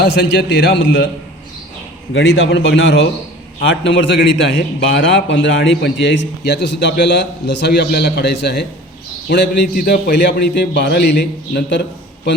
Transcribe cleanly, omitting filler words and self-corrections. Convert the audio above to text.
संच 13मधलं गणित आपण बघणार आहोत. 8 नंबरचं गणित आहे. 12, 15 आणि 45 याचंसुद्धा आपल्याला लसावी आपल्याला काढायचं आहे. म्हणून आपण तिथं पहिले आपण इथे 12 लिहिले, नंतर.